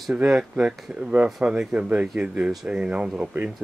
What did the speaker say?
De werkplek waarvan ik een beetje dus een en ander op internet.